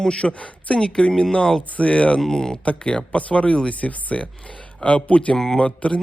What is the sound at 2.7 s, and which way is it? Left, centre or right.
Speech, left.